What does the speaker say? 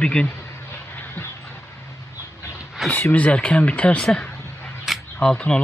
Bir gün işimiz erken biterse Altınoluk.